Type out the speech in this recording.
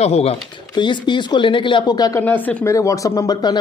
होगा। तो इस पीस को लेने के लिए आपको क्या करना है, सिर्फ मेरे व्हाट्सअप नंबर पर आना है।